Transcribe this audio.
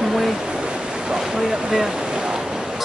Way, way up there.